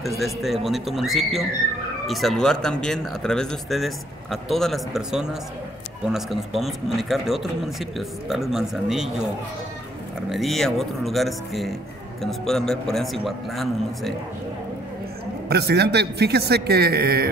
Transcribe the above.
De este bonito municipio y saludar también a través de ustedes a todas las personas con las que nos podamos comunicar de otros municipios, tales Manzanillo, Armería u otros lugares que nos puedan ver por ahí en Cihuatlán o no sé. Presidente, fíjese que